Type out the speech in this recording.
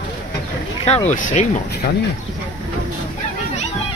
You can't really see much, can you?